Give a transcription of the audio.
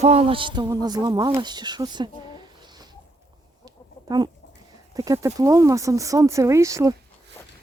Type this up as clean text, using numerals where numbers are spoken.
Впала, чи то вона зламалась, чи що це. Там таке тепло у нас, он сонце вийшло.